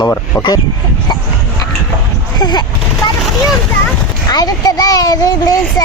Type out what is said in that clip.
Hour. Okay. அடுத்ததா இருந்து.